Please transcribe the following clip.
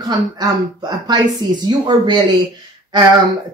Pisces, you are really